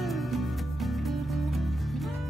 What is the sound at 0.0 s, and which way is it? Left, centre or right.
Music, centre.